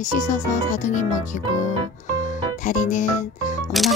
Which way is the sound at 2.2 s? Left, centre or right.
Left.